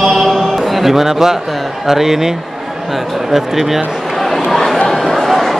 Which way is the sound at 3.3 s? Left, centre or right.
Centre.